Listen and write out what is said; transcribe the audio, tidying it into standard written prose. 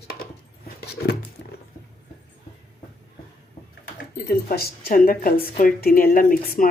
ಇದನ್ನು ಫಸ್ಟ್ ಚೆಂದ ಕಲಿಸ್ಕೊಳ್ತೀನಿ, ಎಲ್ಲ ಮಿಕ್ಸ್.